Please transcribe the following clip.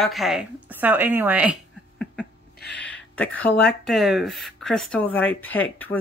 Okay, so anyway, the collective crystal that I picked was